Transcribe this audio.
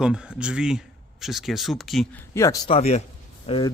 Drzwi, wszystkie słupki. Jak wstawię.